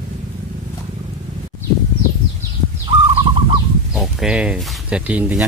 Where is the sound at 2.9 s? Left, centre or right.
Right.